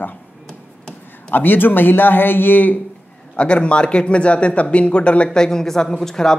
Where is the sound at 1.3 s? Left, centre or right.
Left.